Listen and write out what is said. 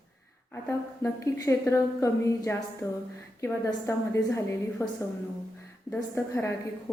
आता नक्की क्षेत्र कमी जास्त किंवा दस्तामध्ये झालेली फसवणूक, दस्त खरा की.